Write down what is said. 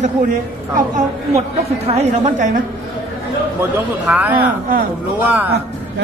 สักครู่นี้เอาหมดยกสุดท้ายนี่เรามั่นใจไหม หมดยกสุดท้ายอ่ะผมรู้ว่า